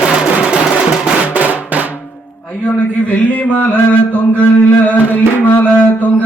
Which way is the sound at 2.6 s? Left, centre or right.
Left.